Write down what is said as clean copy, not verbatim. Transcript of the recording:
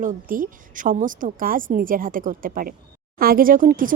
অবধি সমস্ত কাজ নিজের হাতে করতে পারে। আগে যখন কিছু